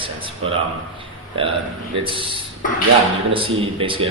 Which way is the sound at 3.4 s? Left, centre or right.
Centre.